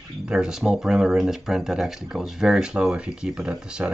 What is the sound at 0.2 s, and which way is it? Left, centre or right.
Speech, centre.